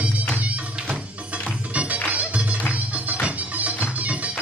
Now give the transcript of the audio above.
(no speech)